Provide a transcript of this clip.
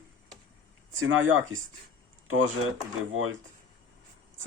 Ціна якість. Теж DeWalt.